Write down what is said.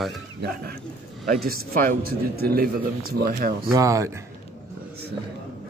No. They just failed to deliver them to my house. Right.